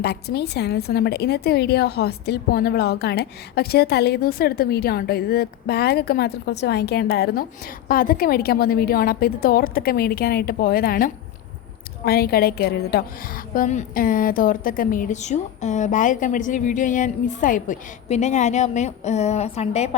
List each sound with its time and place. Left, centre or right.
0.0 s a woman's voice: left